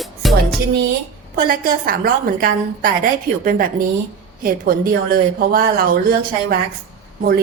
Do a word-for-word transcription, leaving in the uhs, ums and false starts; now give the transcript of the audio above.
ส่วนชิ้นนี้พ่นแลกเกอร์สามรอบเหมือนกัน แต่ได้ผิวเป็นแบบนี้ เหตุผลเดียวเลย เพราะว่าเราเลือกใช้แว็กซ์โม